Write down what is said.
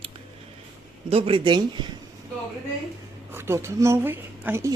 Добрий день. Добрий день. Хто тут новий? А,